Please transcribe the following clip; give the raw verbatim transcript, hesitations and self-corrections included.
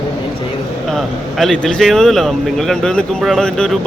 ഞാൻ ചെയ്യുന്നത്. ആ, അല്ല, ഇതിൽ ചെയ്യുന്നതല്ല, നിങ്ങൾ രണ്ടുപേരും നിൽക്കുമ്പോഴാണ് അതിന്റെ ഒരു.